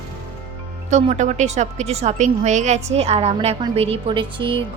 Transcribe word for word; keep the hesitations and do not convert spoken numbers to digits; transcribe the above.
তো মোটামুটি সব কিছু শপিং হয়ে গেছে, আর আমরা এখন বেরিয়ে পড়েছি।